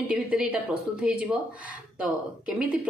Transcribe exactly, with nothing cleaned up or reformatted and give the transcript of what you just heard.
Minute ଭିତରେ ଏଇଟା ପ୍ରସ୍ତୁତ ହେଇଯିବ। ତ କେମିତି?